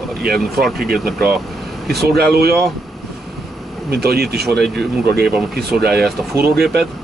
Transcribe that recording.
Ilyen francigépnek a kiszolgálója, mint ahogy itt is van egy munkagép, ami kiszolgálja ezt a fúrógépet.